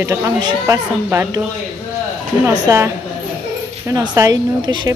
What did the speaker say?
Rov qab mus sib pab xa npav dua. Hnub no xa ib hnub thiab seb.